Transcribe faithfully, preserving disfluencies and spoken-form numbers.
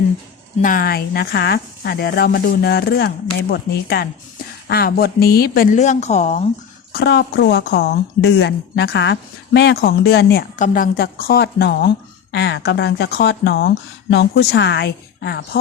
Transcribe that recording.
นายนะคะอ่ะเดี๋ยวเรามาดูเนื้อเรื่องในบทนี้กัน อ่าบทนี้เป็นเรื่องของครอบครัวของเดือนนะคะ แม่ของเดือนเนี่ยกำลังจะคลอดน้องอ่ากำลังจะคลอดน้องน้องผู้ชายอ่าพ่อ